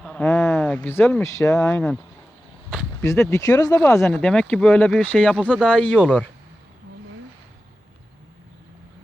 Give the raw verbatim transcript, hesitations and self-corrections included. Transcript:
He, güzelmiş ya, aynen. Biz de dikiyoruz da bazen. Demek ki böyle bir şey yapılsa daha iyi olur.